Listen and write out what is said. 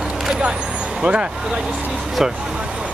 Hey guys. Okay. Sorry.